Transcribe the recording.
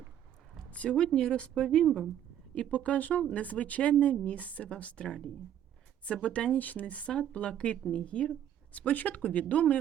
Сьогодні я розповім вам і покажу незвичайне місце в Австралії. Це ботанічний сад Блакитний гір, спочатку відомий.